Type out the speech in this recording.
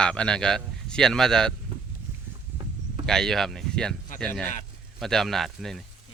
อันนั้นก็เซียนมาจาก ไกลอยู่ครับนี่เซียนใหญ่มาแต่อำนาจนี่